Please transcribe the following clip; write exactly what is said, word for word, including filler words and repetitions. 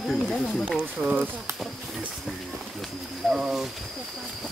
Cosas, este, la seguridad.